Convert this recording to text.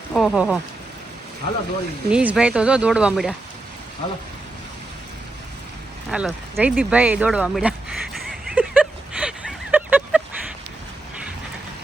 ઓહો હો. હાલો દોડી. નીશભાઈ તો જો દોડવા મળ્યા. હાલો. હાલો, જયદીપભાઈ દોડવા મળ્યા.